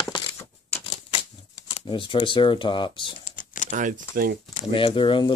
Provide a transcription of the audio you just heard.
There's Triceratops. I think. And they have their own little.